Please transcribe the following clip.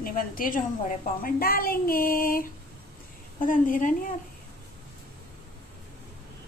बनती है जो हम वड़े पाव में डालेंगे। बहुत अंधेरा नहीं आ रहा।